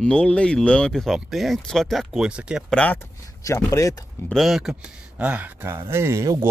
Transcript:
No leilão, hein, pessoal? Tem só até a cor. Isso aqui é prata, tinha preta, branca. Ah, cara, eu gosto.